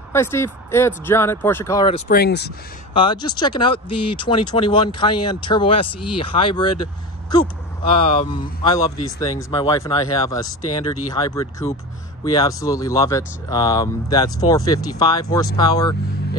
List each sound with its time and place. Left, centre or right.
0.1 s speech: centre
2.0 s speech: left
2.9 s speech: centre